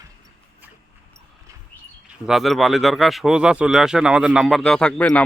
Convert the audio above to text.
যাদের বালি দরকার সোজা চলে আসেন, আমাদের নাম্বার দেওয়া থাকবে।